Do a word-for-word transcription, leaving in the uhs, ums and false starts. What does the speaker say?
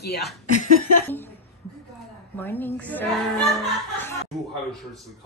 Yeah. Morning, sir.